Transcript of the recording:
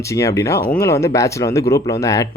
அப்படின்னா உங்களை வந்து பேட்சில் வந்து குரூப்பில் வந்து ஆட்.